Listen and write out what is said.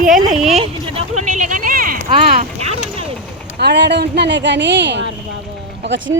ఏంది? డబ్బులు ఉన్నాయిలే కానీ. ఆడాడ ఉంటున్నాలే కానీ ఒక చిన్న.